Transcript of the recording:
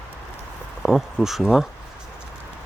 O, ruszyła.